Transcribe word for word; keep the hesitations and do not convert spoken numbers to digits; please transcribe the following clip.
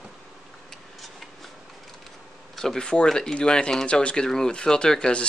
So before that you do anything, it's always good to remove the filter because the